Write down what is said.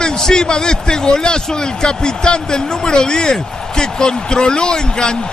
Encima de este golazo del capitán del número 10, que controló, enganchó.